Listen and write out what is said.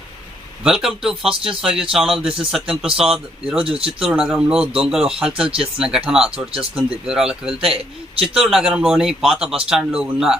Welcome to First News for You channel. This is Satyam Prasad. ఈరోజు చిత్తూరు నగరంలో దొంగలు హల్చల్ చేసిన ఘటన చోటు చేసుకుంది. వివరాలకు వెళ్తే, చిత్తూరు నగరంలోని పాత బస్టాండ్లో ఉన్న